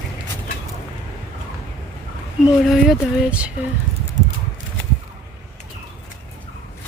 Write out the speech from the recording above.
বড়ইও ধরেছে।